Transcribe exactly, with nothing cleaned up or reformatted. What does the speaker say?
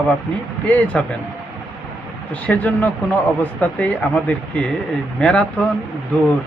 আপনি পেয়ে যাবেন। তো সেজন্য কোনো অবস্থাতেই আমাদেরকে এই ম্যারাথন দৌড়।